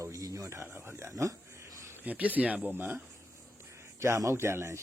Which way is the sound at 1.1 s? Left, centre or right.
Right.